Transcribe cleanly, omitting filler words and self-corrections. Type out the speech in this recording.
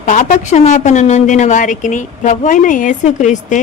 పాపక్షమాపణ నొందిన వారికిని ప్రభు అయిన యేసుక్రీస్తే.